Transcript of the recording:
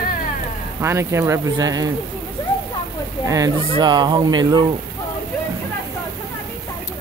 Heineken representing. And this is Hong Mei Lu.